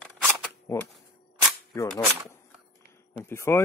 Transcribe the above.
What? You're normal. MP5.